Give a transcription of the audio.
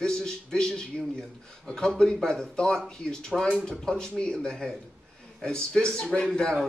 vicious union, accompanied by the thought he is trying to punch me in the head. As fists rain down,